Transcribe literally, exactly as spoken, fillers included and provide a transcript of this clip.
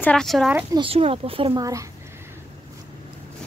A razzolare, nessuno la può fermare.